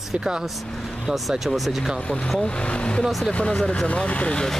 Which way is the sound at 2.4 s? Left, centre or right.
Left.